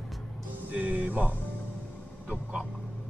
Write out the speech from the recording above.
で、まあどっか。